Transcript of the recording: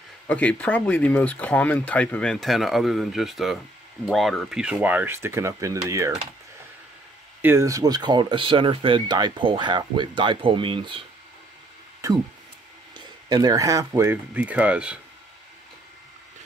Okay, probably the most common type of antenna other than just a rod or a piece of wire sticking up into the air is what's called a center-fed dipole half-wave. Dipole means two. And they're half-wave because